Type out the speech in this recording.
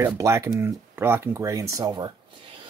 Black and gray and silver.